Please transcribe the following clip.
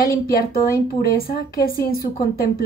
A limpiar toda impureza que sin su contemplación.